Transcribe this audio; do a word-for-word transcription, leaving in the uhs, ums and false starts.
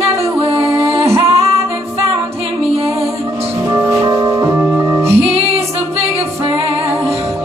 Everywhere, haven't found him yet. He's the big affair.